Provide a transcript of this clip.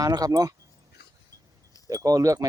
เนาะครับเนาะ แต่ก็เลือกใ